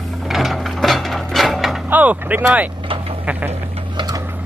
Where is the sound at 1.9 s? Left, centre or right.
Right.